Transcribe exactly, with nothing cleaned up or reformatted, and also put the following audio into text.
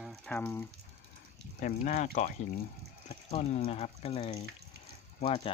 ทำ เพมหน้าเกาะหินสักต้นนึงนะครับ ก็เลย ว่าจะ